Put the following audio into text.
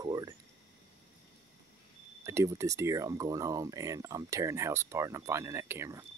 I deal with this deer, I'm going home, and I'm tearing the house apart, and I'm finding that camera.